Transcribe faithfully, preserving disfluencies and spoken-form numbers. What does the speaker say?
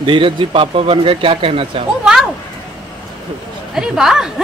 धीरज जी पापा बन गए, क्या कहना चाहोगे? ओ वाह, अरे वाह।